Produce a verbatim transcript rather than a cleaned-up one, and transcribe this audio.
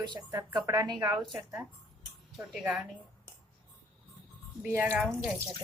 शकतात, कपडाने गाळू शकता, छोटी गाळणी, बिया गाळून घ्यायच्या.